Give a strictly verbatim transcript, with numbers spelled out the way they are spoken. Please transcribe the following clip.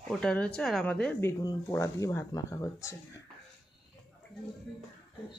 ওটা রয়েছে। আর আমাদের বেগুন পোড়া দিয়ে ভাত মাখা হচ্ছে।